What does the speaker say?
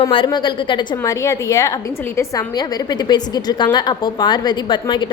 மருமகளுக்கு கிடைச்ச மரியாதையை அப்படின்னு சொல்லிட்டு செம்மையா வெறுப்பேத்தி பேசிக்கிட்டு இருக்காங்க. அப்போ பார்வதி பத்மா கிட்ட.